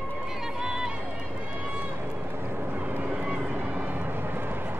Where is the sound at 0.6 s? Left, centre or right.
Centre.